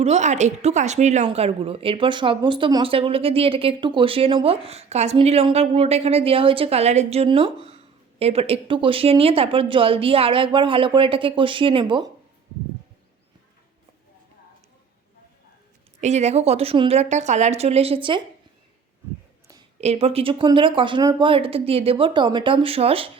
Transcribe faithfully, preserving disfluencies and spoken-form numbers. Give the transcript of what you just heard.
গুঁড়ো আর একটু কাশ্মীরি লঙ্কার গুঁড়ো। এরপর সমস্ত মশলাগুলোকে দিয়ে এটাকে একটু কষিয়ে নেবো। কাশ্মীরি লঙ্কার গুঁড়োটা এখানে দেওয়া হয়েছে কালারের জন্য। এরপর একটু কষিয়ে নিয়ে তারপর জল দিয়ে আরও একবার ভালো করে এটাকে কষিয়ে নেব। এই যে দেখো কত সুন্দর একটা কালার চলে এসেছে। এরপর কিছুক্ষণ ধরে কষানোর পর এটাতে দিয়ে দেবো টমেটো সস।